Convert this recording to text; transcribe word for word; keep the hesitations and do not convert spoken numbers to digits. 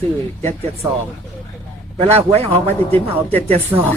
ซื้อเจ็ดเจ็ดสอง เวลาหวยออกมาจริงๆมาออกเจ็ดเจ็ดสอง